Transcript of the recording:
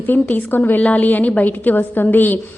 Tiffin తీసుకొని వెళ్ళాలి అని బయటికి వస్తుంది.